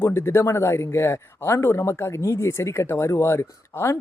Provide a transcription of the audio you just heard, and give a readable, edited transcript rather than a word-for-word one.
கொண்டு திடமனதாயிருங்க. ஆண்டவர் நமக்காக நீதியை சரி கட்ட வருவார்.